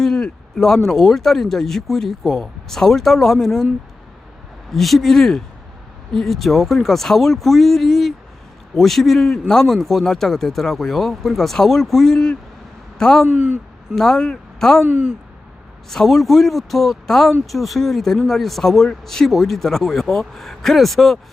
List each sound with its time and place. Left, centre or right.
0.0 s speech: centre
4.7 s speech: centre
13.3 s a man's voice: centre
13.9 s speech: centre
14.8 s a man's voice: centre
15.9 s speech: centre